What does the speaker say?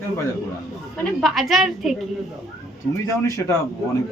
বাজার করে আনলাম। মানে বাজার থেকে। তুমি যাওনি সেটা অনেক।